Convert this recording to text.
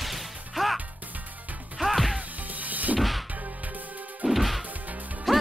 Ha! Ha!